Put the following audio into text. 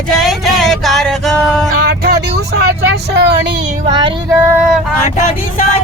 जय जयकार ग. 8 दिवसाच्या शनिवारी ग. 8 दिवसा.